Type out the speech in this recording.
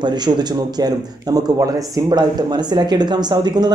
പരിശോധിച്ച് നോക്കിയാലും നമുക്ക് വളരെ സിമ്പിളായിട്ട് മനസ്സിലാക്കിയെടുക്കാൻ സാധിക്കുന്നതാണ്.